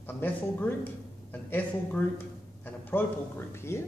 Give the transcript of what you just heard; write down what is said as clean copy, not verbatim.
A methyl group, an ethyl group, and a propyl group here.